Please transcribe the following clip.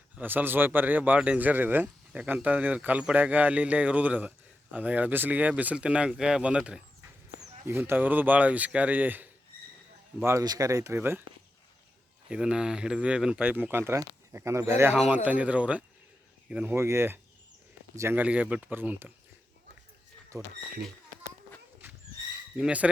Russell's wiper ರೀ, ಭಾಳ danger ಇದು. ಯಾಕಂತಂದ್ರೆ ಇದು ಕಲ್ಲು ಪಡ್ಯಾಗ ಅಲ್ಲಿ ಇಲ್ಲೇ ಇರುದ್ರಿ ಅದು. ಅದು ಬಿಸಿಲಿಗೆ ಬಿಸಿಲು ತಿನ್ನೋಕೆ ಬಂದೈತೆ ರೀ. ಇಂಥವು ಇರೋದು ಭಾಳ ವಿಷಕಾರಿ, ಭಾಳ ವಿಷಕಾರಿ ಐತ್ರಿ ಇದು. ಇದನ್ನು ಹಿಡಿದ್ವಿ ಇದನ್ನು ಪೈಪ್ ಮುಖಾಂತರ. ಯಾಕಂದ್ರೆ ಬೇರೆ ಹಾವು ಅಂತಂದಿದ್ರು ಅವರು. ಇದನ್ನು ಹೋಗಿ ಜಂಗಲಿಗೆ ಬಿಟ್ಟು ಬರುವಂತ ತೋರಿ. ನಿಮ್ಮ ಹೆಸರು?